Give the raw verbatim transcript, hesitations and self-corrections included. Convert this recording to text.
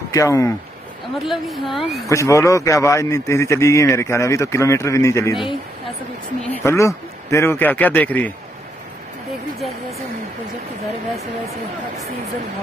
क्या हूँ? मतलब कि हाँ। कुछ बोलो, क्या आवाज नहीं तेरी चली गई मेरे ख्याल में, अभी तो किलोमीटर भी नहीं चली। नहीं, ऐसा कुछ नहीं है। पल्लू तेरे को क्या क्या देख रही है? देख रही जैसे जैसे हम प्रोजेक्ट जा रहे वैसे वैसे ऑक्सीजन।